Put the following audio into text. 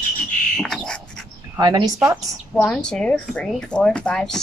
How many spots? 1, 2, 3, 4, 5,